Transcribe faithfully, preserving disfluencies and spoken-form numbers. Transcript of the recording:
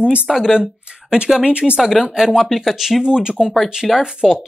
No Instagram. Antigamente o Instagram era um aplicativo de compartilhar fotos.